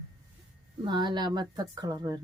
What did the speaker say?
നാലാമത്തെ കളർ.